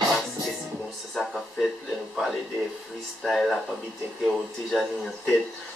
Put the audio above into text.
Paske sé konsa sa ka fèt lè nou palé dè freestyle, a pa biten kè ou té ja ni an tèt.